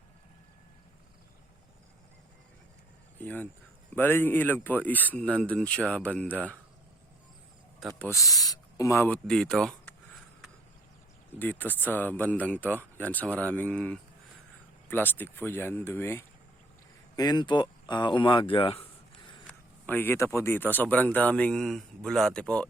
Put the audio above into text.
Yan. Bale yung ilog po is nandun siya banda. Tapos umabot dito. Dito sa bandang to. Yan, sa maraming plastic po yan, dumi. Ngayon po, umaga, makikita po dito, sobrang daming bulate po.